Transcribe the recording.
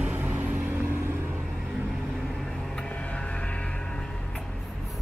(no speech)